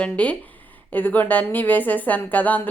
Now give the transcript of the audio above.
అండి. ఇదిగోండి అన్నీ వేసేసాను కదా. అందులో.